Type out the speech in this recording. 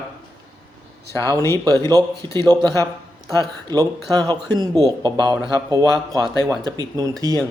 เช้านี้เปิดที่ลบคิดที่ลบนะครับ ถ้าลบถ้าเขาขึ้นบวกเบาๆนะครับ เพราะว่ากว่าไต้หวันจะปิดนูนเที่ยง